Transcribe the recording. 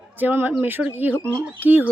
যে আমার মেসোর কী কী।